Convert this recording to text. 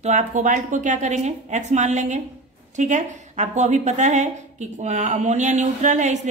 तो आप कोबाल्ट को क्या करेंगे, एक्स मान लेंगे, ठीक है। आपको अभी पता है कि अमोनिया न्यूट्रल है, इसलिए।